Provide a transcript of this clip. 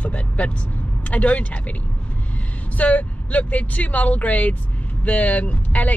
A bit, but I don't have any. So look, there are two model grades, the LX.